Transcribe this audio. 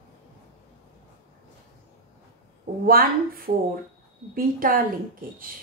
1,4 beta linkage.